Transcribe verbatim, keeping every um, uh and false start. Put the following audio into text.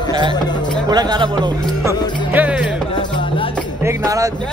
पूरा गाना बोलो, एक नारा।